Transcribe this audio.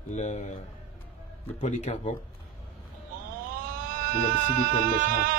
ال polycarbone، خدمنا بالسيليكون مشها.